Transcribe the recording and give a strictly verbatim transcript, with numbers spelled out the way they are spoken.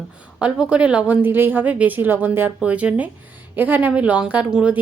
অল্প করে লবণ দিলেই হবে, বেশি লবণ দেওয়ার প্রয়োজন নেই। এখানে আমি লঙ্কার গুঁড়ো।